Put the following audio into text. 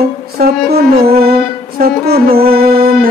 सपनों सपनों।